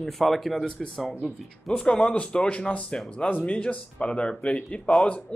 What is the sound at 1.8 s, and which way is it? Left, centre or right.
Speech, centre.